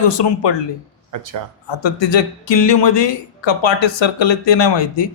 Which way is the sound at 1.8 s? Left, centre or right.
Left.